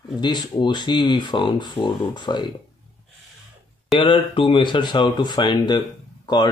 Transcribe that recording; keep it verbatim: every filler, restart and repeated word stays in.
This O C we found four root five. There are two methods how to find the chord.